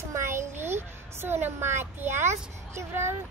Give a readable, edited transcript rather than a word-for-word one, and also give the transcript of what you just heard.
Smiley, Sonam Matias, și vreau.